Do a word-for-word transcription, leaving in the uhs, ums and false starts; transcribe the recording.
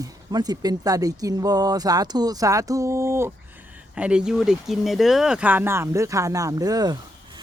มันสิเป็นตาได้กินบ่สาธุสาธุ ให้ได้อยู่ได้กินเนี่ยเด้อค่าน้ำเด้อค่าน้ำเด้อ